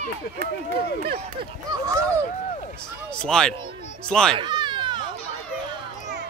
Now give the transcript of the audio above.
Slide. Slide.